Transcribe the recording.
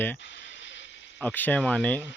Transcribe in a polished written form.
Akshay Mane.